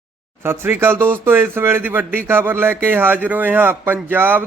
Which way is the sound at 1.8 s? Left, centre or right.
Right.